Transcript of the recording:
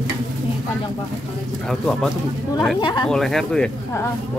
Ini panjang banget. Ah, itu apa tuh, Bu? Tulangnya. Oh, leher tuh ya? Heeh. Oh.